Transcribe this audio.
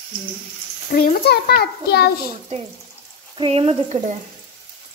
Cream ചിലപ്പോൾ അത്യാവശ്യം. Cream ഇതൊക്കെ.